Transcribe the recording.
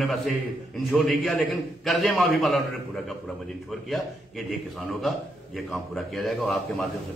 वैसे इंश्योर नहीं किया, लेकिन कर्जे माफी वाला उन्होंने पूरा का पूरा मुझे इंश्योर किया कि ये किसानों का ये काम पूरा किया जाएगा। और आपके माध्यम से।